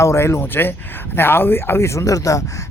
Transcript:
રહેલું છે અને આવી આવી સુંદરતા.